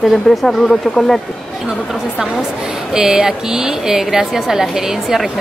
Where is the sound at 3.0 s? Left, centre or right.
Centre.